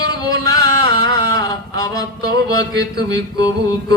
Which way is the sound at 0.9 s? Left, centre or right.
Right.